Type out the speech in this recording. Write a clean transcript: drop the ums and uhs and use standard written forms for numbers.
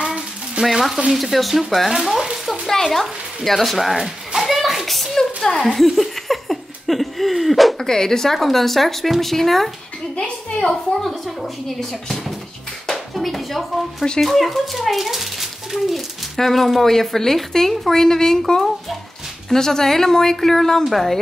Maar je mag toch niet te veel snoepen? Maar morgen is toch vrijdag? Ja, dat is waar. En dan mag ik snoepen. Oké, dus daar komt dan de suikerspinmachine. Ik doe deze twee al voor, want dat zijn de originele suikerspinmetjes. Zo'n beetje zo gewoon. Voorzichtig. Oh ja, goed zo, Heden. Dat maar hier. We hebben nog een mooie verlichting voor in de winkel. Ja. En er zat een hele mooie kleurlamp bij.